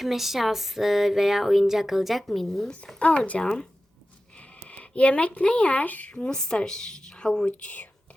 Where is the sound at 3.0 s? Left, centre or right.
Left.